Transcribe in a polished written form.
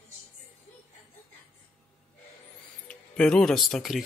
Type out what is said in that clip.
Per ora sta caricando.